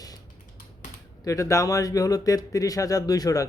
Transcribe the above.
তো এটার দাম আসবে হলো 33,200 টাকা।